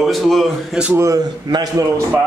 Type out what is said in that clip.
It's a little nice little spot.